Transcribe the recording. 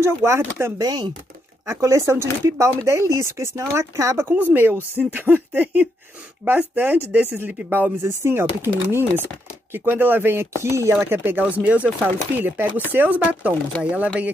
Eu guardo também a coleção de lip balm da Elis, porque senão ela acaba com os meus. Então, eu tenho bastante desses lip balms assim, ó, pequenininhos, que quando ela vem aqui e ela quer pegar os meus, eu falo: filha, pega os seus batons. Aí ela vem